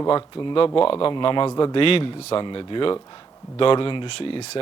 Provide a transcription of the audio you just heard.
Baktığında bu adam namazda değil zannediyor. Dördüncüsü ise